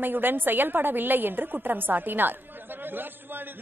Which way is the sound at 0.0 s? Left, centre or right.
Right.